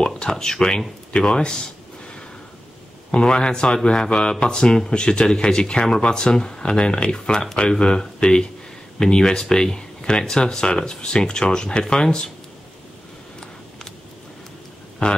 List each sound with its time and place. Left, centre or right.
0.0 s speech: centre
3.1 s speech: centre